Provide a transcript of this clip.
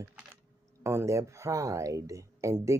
on their pride and dignity.